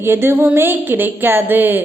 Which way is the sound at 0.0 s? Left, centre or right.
Right.